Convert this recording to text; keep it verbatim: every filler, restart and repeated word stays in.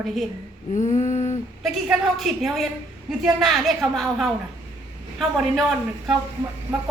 ได้เห็น อืม แต่กี้คันเฮาคิดเนี่ยเฮาเห็นอยู่เที่ยงหน้าเนี่ยเขามาเอาเฮาน่ะเฮาบ่ได้นอนเขามามา